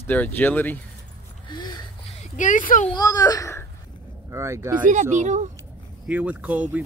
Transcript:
Their agility. Give me some water. All right, guys. You see that beetle? Here with Colbi.